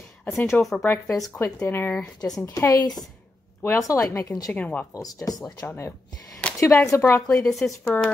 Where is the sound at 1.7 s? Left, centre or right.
Left.